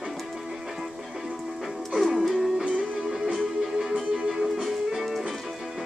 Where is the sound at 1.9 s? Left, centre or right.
Centre.